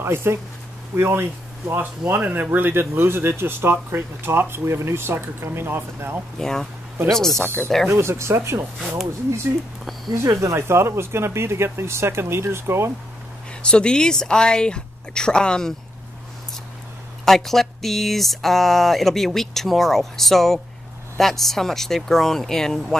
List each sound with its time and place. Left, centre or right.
0.0 s speech: right
2.1 s speech: right
6.3 s speech: centre
7.9 s speech: right
8.7 s speech: centre
10.1 s speech: right
13.6 s speech: centre
17.2 s speech: centre